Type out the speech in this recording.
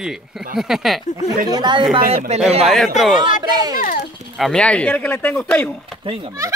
El maestro. A Miyagi. ¿Qué quiere que le tenga usted, hijo? Téngame.